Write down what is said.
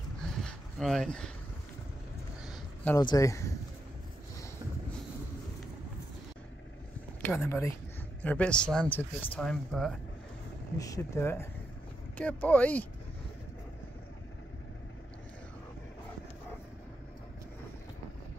Right, that'll do. Go on then, buddy. They're a bit slanted this time, but you should do it. Good boy.